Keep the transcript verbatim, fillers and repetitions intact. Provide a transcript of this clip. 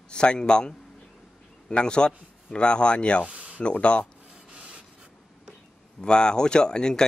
Xanh bóng, năng suất, ra hoa nhiều, nụ to và hỗ trợ những cây.